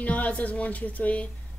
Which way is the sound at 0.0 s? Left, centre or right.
Left.